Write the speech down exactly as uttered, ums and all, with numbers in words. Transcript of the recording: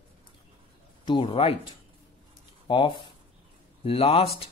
To right of last.